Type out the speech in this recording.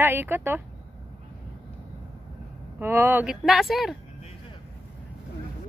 Ikot oh. Oh, gitna, sir.